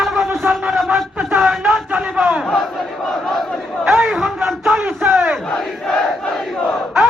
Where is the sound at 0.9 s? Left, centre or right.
Right.